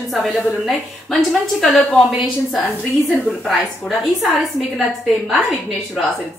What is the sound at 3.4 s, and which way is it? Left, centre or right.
Speech, centre.